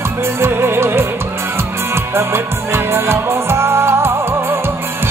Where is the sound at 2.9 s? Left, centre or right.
Right.